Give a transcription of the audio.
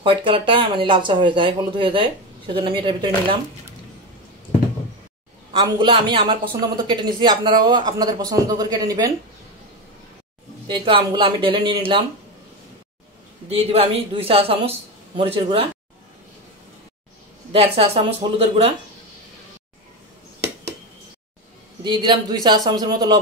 White কালারটা মানে লালচা হয়ে যায়, হলুদ হয়ে যায়, সেজন্য আমি এটার ভিতরে নিলাম। আমগুলো আমি আমার পছন্দ মতো কেটে নিছি, আপনারাও আপনাদের পছন্দ করে কেটে নেবেন। এই তো আমগুলো আমি ঢেলে নিয়ে নিলাম। দিয়ে দিব আমি 2 চা চামচ মরিচের গুঁড়া, 1.5 চা চামচ হলুদের গুঁড়া, দিয়ে দিলাম 2 চা চামচের মতো লবণ।